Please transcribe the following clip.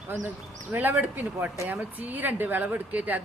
ഒന്ന് വിളവെടുപ്പിന് പോട്ടെ. നമ്മൾ ചീരണ്ട് വിളവെടുക്കിയിട്ട്.